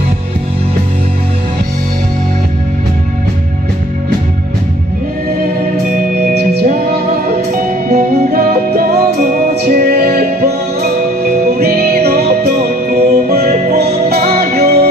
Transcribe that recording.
찾아 나갔던 어젯밤 우린 어떤 꿈을 꿨나요?